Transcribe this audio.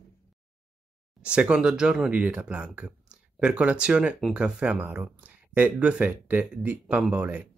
Secondo giorno di dieta plank. Per colazione un caffè amaro e due fette di pan bauletto.